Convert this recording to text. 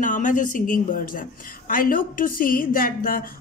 नाम है जो सिंगिंग बर्ड्स हैं। I look to see that the